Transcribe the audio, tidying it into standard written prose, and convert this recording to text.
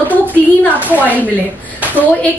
तो वो क्लीन आपको ऑयल मिले। तो एक